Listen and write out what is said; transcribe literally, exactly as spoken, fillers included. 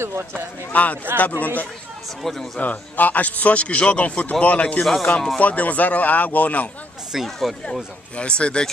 Ah, tá perguntando. Se podem usar. Ah, as pessoas que jogam futebol aqui no campo podem usar a água ou não? Sim, pode usar. Yeah, I say they.